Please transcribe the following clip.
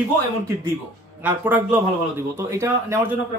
দিব, এমনকি দিব, আর প্রোডাক্টগুলো ভালো ভালো দিব। তো এটা নেওয়ার জন্য আপনারা